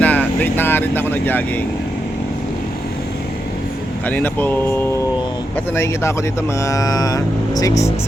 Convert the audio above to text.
Late na nga rin ako nag-jogging. Kanina po, basta nakikita ko dito mga 6,